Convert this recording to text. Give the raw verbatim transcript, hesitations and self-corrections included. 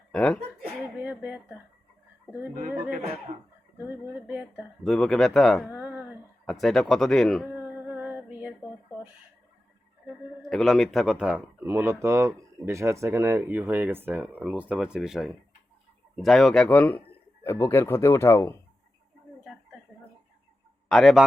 হ্যাঁ, দুই বুকে ব্যথা, দুই বুকে ব্যথা, দুই বুকে ব্যথা। দুই বুকে ব্যথা। হ্যাঁ। আচ্ছা, এটা কতদিন? হ্যাঁ, বিয়ের পর পর। এগুলো মিথ্যা কথা। মূলত বিষয় হচ্ছে এখানে ই হয়ে গেছে, আমি বুঝতে পারছি বিষয়। যাই হোক, এখন বুকের ক্ষতি উঠাও। ডাক্তার। আরে।